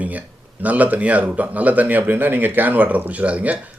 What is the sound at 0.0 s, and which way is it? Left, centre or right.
Speech, right.